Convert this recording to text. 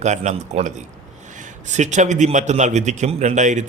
കാരണം കോടതി. ശിക്ഷാവിധി മറ്റന്നാൾ വിധിക്കും.